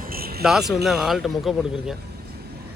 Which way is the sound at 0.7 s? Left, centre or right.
Centre.